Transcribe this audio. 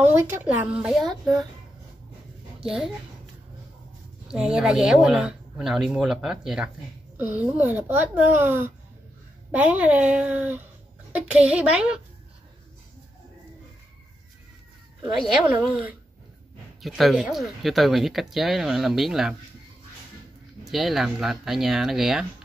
Không biết cách làm bẫy ếch nữa. Dễ lắm. Nè, vậy là dẻo rồi nè. Bữa nào đi mua lập ếch về đặt. Ừ, đúng rồi, lập ếch nó bán ra ít khi thấy bán lắm. Nó dẻo rồi nè mọi người. Chú Tư mày biết cách chế mà làm biến làm. Chế làm là tại nhà nó rẻ.